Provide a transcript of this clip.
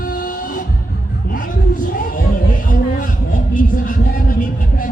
มาแล้วท่านผู้ชม เอาเลยเอาละของจริงสนามแท้ไม่มีผันแปร